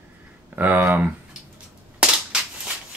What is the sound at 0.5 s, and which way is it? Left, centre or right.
Speech, right.